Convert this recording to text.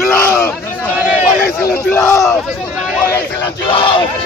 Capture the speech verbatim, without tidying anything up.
పోలీసులు.